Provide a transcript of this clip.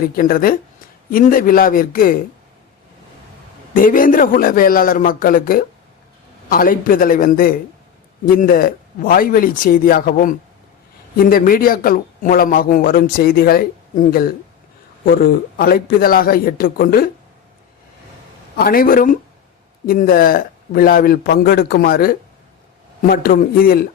இருக்கின்றது. இந்த விழாவிற்கு தேவேந்திரகுல வேளாளர் மக்களுக்கு அழைப்பிதழை இந்த வாய்வழி செய்தியாகவும் இந்த மீடியாக்கள் மூலமாகவும் வரும் செய்திகளை நீங்கள் ஒரு அழைப்பிதழாக ஏற்றுக்கொண்டு அனைவரும் இந்த விழாவில் பங்கெடுக்குமாறு மற்றும் இதில்.